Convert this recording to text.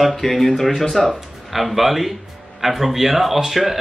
Can you introduce yourself? I'm Vali. I'm from Vienna, Austria.